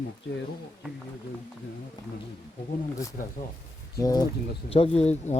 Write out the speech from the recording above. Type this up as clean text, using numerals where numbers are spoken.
목재로 집이 지어져 있지는 않지만 복원한 것이라서 네. 무너진 것을 저기.